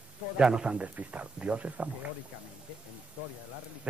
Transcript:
Ya nos han despistado. Dios es amor. Teóricamente, en historia de la religión.